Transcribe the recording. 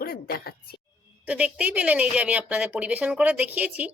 করে দেখাচ্ছি। তো দেখতেই পেলেন, এই যে আমি আপনাদের পরিবেশন করে দেখিয়েছি।